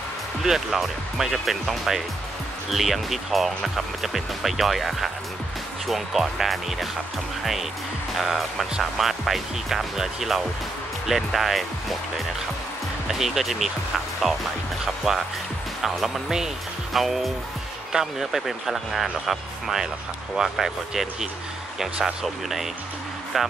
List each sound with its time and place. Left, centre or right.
0.4 s speech: centre
8.1 s speech: centre
13.1 s speech: centre
15.8 s speech: centre